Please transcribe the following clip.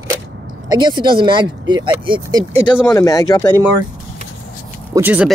I guess it doesn't mag. It doesn't want to mag drop anymore, which is a bit.